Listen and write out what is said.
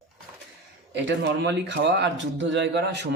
এটা নর্মালি খাওয়া আর যুদ্ধ জয় করা সমান।